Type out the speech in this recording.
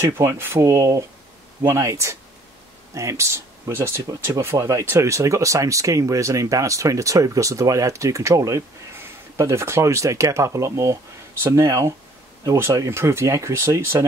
2.418 amps, whereas that's 2.582. So they've got the same scheme where there's an imbalance between the two because of the way they had to do control loop, but they've closed that gap up a lot more. So now they've also improved the accuracy. So